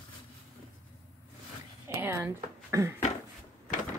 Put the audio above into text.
And